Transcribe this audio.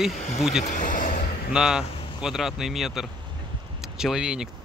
Будет на квадратный метр человейник.